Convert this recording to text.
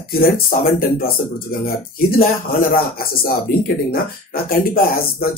Kiran 710 processor கொடுத்துருக்காங்க. இதுல ஹானரா ஆசஸா அப்படின்னு கேட்டீங்கன்னா நான் கண்டிப்பா ஆசஸ் தான்.